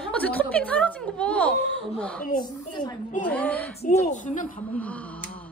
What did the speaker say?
아, 쟤 토핑 사라진 거 봐. 어머, 어머, 진짜 잘 먹어. 진짜 주면 다 먹는구나.